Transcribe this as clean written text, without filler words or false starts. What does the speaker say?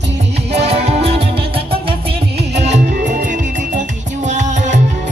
Siri, na nyota zako za siri, wote bibi twazijua.